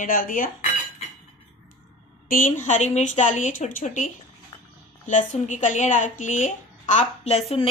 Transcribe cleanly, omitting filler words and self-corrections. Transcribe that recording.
डाल दिया। 3 हरी मिर्च डाली है छोटी छोटी, लहसुन की कलियां डाल लिए। आप लहसुन।